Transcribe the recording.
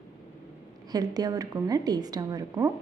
ஹெல்த்தியாகவும் இருக்குங்க, டேஸ்ட்டாகவும் இருக்கும்.